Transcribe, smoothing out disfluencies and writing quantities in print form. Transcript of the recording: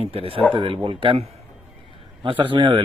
Interesante del volcán. Vamos a estar subiendo del